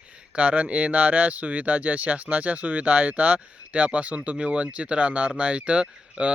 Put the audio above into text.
कारण येणाऱ्या सुविधा ज्या शासनाच्या सुविधा आहेत त्यापासून तुम्ही वंचित राहणार नाहीत.